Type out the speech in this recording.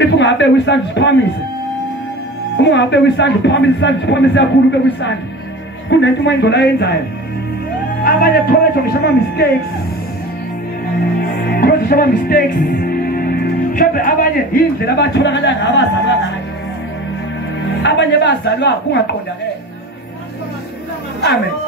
If ungabekwa isandla usiphakamise. Uma ungabekwa isandla uphakamise isandla, usiphakamise kakhulu, ubekwe isandla. Kunento uMoya oNgcwele ayenzayo. Abanye correct ngisho ama-mistakes. Correct ngisho ama-mistakes. Mhlawumbe abanye indlela abatholakala ngayo abazalwa ngayo. Abanye bazalwa kungaqondakele. Amen.